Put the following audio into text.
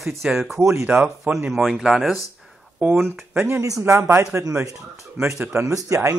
Offiziell Co-Leader von dem Moin Clan ist. Und wenn ihr in diesen Clan beitreten möchtet, dann müsst ihr eigentlich